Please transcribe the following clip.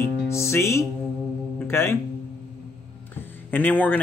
C, okay? And then we're going